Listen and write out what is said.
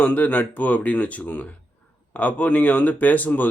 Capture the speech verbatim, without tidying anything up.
வந்து நட்பு அப்படின்னு வச்சுக்கோங்க. அப்போது நீங்கள் வந்து பேசும்போது.